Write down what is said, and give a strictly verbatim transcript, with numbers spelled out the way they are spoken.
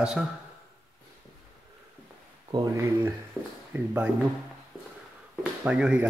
Casa con el, el baño, baño gigante.